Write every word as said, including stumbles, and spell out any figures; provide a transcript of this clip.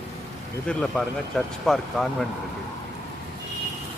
எதிரில் பாருங்கள், search park convent இருக்குது.